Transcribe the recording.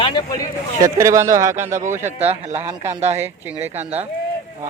शेतकरी बांधव, हा कांदा बघू शकता, लहान कांदा आहे, चिंगळे कांदा.